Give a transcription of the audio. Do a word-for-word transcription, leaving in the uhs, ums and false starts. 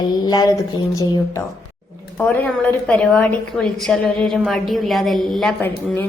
എല്ലാവരും ഇത് ക്ലീൻ ചെയ്യും കേട്ടോ. ഓരോ നമ്മളൊരു പരിപാടിക്ക് വിളിച്ചാൽ ഒരു ഒരു മടിയില്ലാതെ എല്ലാ പരിപാടിയും.